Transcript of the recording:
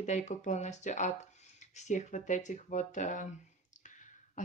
Орхидейку полностью от всех вот этих вот.